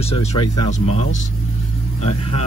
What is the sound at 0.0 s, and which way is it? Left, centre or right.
Speech, centre.